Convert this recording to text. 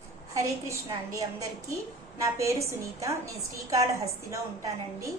హరే కృష్ణ అండి అందరికీ. నా పేరు సునీత, నేను శ్రీకాళహస్తిలో ఉంటానండి.